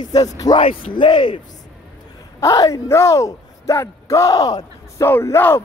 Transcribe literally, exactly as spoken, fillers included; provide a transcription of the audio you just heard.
Jesus Christ lives. I know that God so loved.